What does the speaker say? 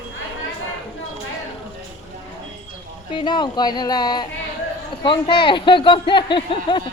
พี่น้องก่อยนั่นแหละ ของแท้ ของแท้.